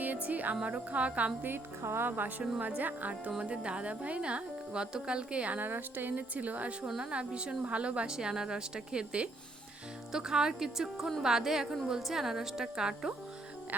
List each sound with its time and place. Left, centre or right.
0.0 s music: right
0.5 s speech: right
1.4 s a woman's voice: right
1.8 s speech: right
2.0 s a woman's voice: right
5.5 s a woman's voice: right
6.8 s speech: centre
7.1 s speech: right